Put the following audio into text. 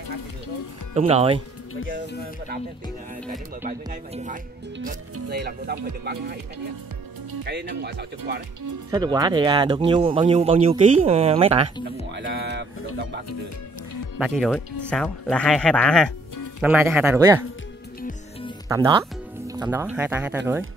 Đúng rồi. Bây giờ mà đạp thêm tí cái đến mới 70 ngày mà giờ hai. Đây làm độ đông phải được 32 cái nhé. Cái năm ngoái 60 quả đấy. 60 quả thì được nhiêu bao nhiêu ký mấy tạ? Năm ngoái là độ đông 3,5 kg. 3,5 kg, 6 là 2 tạ ha. Năm nay chắc 2,5 tạ à. Tầm đó 2 tạ 2,5 tạ.